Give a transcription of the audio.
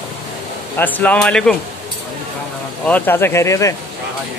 अस्सलाम वालेकुम। और चाचा खैरियत है?